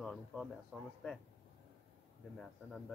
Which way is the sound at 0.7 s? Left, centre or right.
Centre.